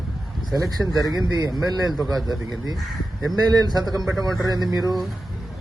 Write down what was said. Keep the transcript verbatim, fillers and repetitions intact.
Selection జరిగింది ఎమ్మెల్యేలతో కాదు జరిగింది. ఎమ్మెల్యేలు సంతకం పెట్టమంటారు ఏంది మీరు?